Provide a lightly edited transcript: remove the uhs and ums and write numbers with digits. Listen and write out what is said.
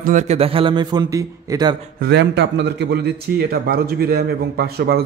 আপনাদেরকে দেখালাম এই ফোনটি। এটার র্যামটা আপনাদেরকে বলে দিচ্ছি, এটা 12 জিবি র্যাম এবং 512।